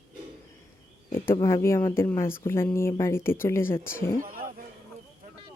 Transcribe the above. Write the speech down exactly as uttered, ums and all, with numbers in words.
এই তো ভাবি আমাদের মাছগুলা নিয়ে বাড়িতে চলে যাচ্ছে।